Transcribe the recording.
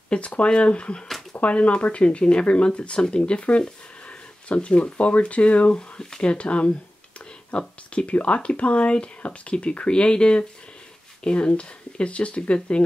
It's quite an opportunity, and every month it's something different, something to look forward to. It helps keep you occupied, helps keep you creative, and it's just a good thing.